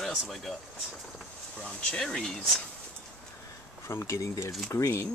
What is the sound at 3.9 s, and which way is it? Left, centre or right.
Speech, left.